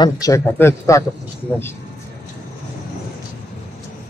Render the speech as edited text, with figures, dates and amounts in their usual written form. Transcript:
Czeka, to jest taka, proszę.